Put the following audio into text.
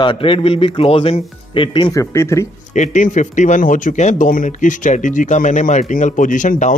Trade will be close in 1853, 1851 हो चुके हैं। 2 मिनट की स्ट्रेटेजी का मैंने martingale position down.